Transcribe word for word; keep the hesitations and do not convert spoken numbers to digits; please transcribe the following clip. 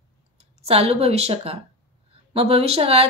चालू भविष्यकाळ. मग भविष्यकाळात.